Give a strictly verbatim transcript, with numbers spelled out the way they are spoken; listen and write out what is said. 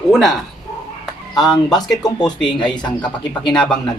Una, ang basket composting ay isang kapakipakinabang na